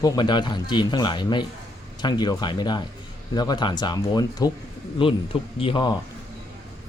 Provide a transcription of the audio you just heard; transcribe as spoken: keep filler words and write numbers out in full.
พวกบรรดาถ่านจีนทั้งหลายไม่ ชั่งกิโลขายไม่ได้ แล้วก็ถ่าน สาม โวลต์ทุกรุ่นทุกยี่ห้อ